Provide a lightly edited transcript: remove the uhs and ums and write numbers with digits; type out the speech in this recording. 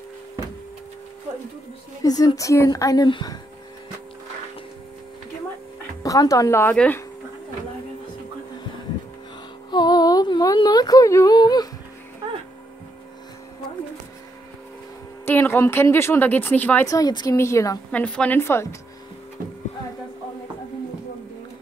Wir sind hier in einem Brandanlage. Brandanlage? Was für Brandanlage? Oh, Monaco. Den Raum kennen wir schon, da geht's nicht weiter. Jetzt gehen wir hier lang. Meine Freundin folgt. Ah, das ist auch nichts, einfach nur so ein Ding.